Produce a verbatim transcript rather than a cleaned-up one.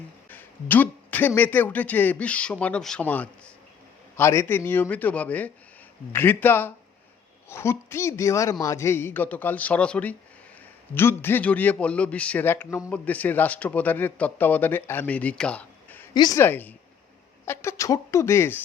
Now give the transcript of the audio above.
যুদ্ধে মেতে উঠেছে বিশ্ব মানব সমাজ। আর এতে নিয়মিতভাবে ঘৃতা হুতি দেওয়ার মাঝেই গতকাল সরাসরি যুদ্ধে জড়িয়ে পড়ল বিশ্বের এক নম্বর দেশের রাষ্ট্রপ্রধানের তত্ত্বাবধানে আমেরিকা। ইসরায়েল একটা ছোট্ট দেশ।